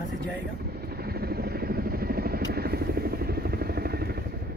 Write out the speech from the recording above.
से जाएगा।